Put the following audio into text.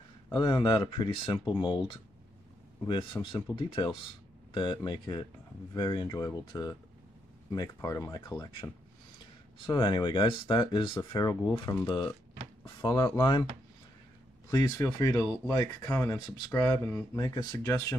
Other than that, a pretty simple mold with some simple details that make it very enjoyable to make part of my collection. So anyway, guys, that is the Feral Ghoul from the Fallout line. Please feel free to like, comment, and subscribe, and make a suggestion.